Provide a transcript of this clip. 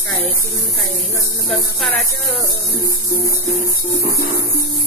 Cay kim cay ngân cân pha ra chơ.